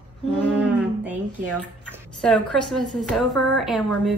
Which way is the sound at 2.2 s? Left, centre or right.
Centre.